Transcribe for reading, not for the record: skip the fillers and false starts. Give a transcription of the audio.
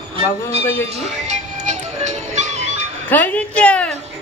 বাবু মুখে দেখি খেয়ে দিচ্ছে।